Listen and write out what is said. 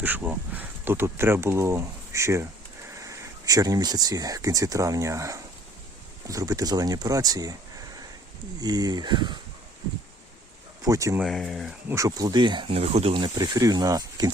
Пішло. То тут треба було ще в червні місяці, в кінці травня, зробити зелені операції. І потім, ну, щоб плоди не виходили на периферію на кінці.